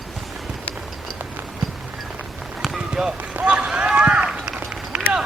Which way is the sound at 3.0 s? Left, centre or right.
Centre.